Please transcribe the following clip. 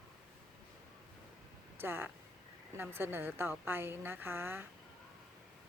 จะ นำเสนอต่อไปนะคะ